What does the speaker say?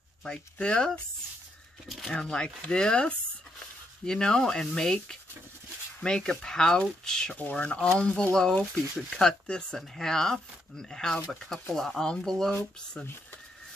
Like this and like this, you know, and make a pouch or an envelope. You could cut this in half and have a couple of envelopes and